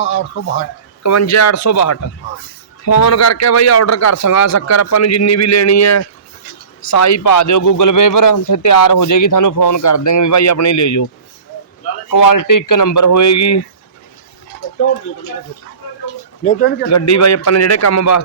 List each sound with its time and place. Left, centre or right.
0.0 s speech: left
1.0 s a man's voice: left
12.1 s a man's voice: left
16.4 s speech: centre
16.9 s speech: left